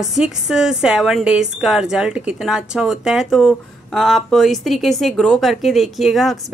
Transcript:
6-7 days का result कितना अच्छा होता है। तो आप इस तरीके से ग्रो करके देखिएगा।